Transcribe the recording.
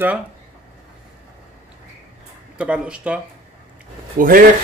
تبع القشطة. وهيك.